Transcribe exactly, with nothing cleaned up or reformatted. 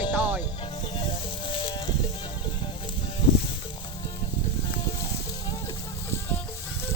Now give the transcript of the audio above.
ตอย.